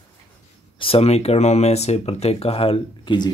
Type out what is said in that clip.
समीकरणों में से प्रत्येक का हल कीजिए।